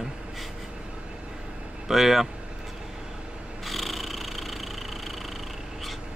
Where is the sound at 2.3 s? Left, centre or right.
Centre.